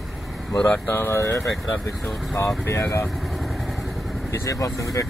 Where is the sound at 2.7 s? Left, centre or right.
Left.